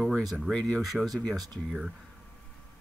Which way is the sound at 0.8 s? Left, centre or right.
Centre.